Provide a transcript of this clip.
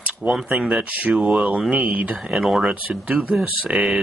One thing that you will need in order to do this is